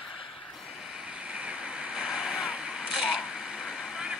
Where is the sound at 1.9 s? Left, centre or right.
Centre.